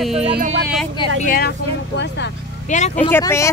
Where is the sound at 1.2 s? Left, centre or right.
Left.